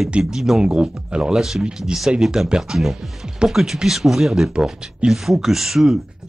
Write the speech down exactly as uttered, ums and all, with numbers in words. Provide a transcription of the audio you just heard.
Été dit dans le groupe. Alors là, celui qui dit ça, il est impertinent. Pour que tu puisses ouvrir des portes, il faut que ceux